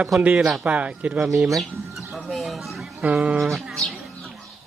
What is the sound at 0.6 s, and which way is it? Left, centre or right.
Speech, right.